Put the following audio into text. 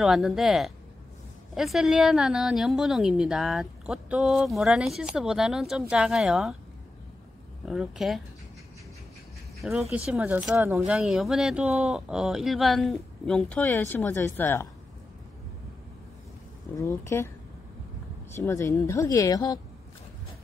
왔는데 에셀리아나는 연분홍입니다. 꽃도 모라넨시스보다는 좀 작아요. 이렇게 심어져서 농장이 이번에도 일반 용토에 심어져 있어요. 이렇게 심어져 있는데 흙이에요, 흙.